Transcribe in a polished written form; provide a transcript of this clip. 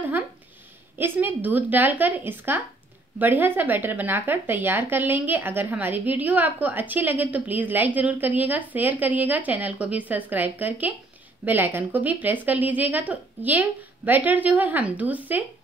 हम इसमें दूध डालकर इसका बढ़िया सा बैटर बनाकर तैयार कर लेंगे। अगर हमारी वीडियो आपको अच्छी लगे तो प्लीज़ लाइक ज़रूर करिएगा, शेयर करिएगा, चैनल को भी सब्सक्राइब करके बेल आइकन को भी प्रेस कर लीजिएगा। तो ये बैटर जो है हम दूध से